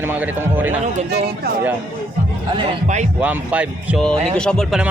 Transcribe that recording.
Ng mga ganitong uri na. Ano, ganda oh. Ayan. Ano yan? 1.5. 1.5. So, negotiable pa naman.